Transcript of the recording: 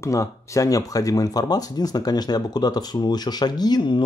Вся необходимая информация. Единственное, конечно, я бы куда-то всунул еще шаги, но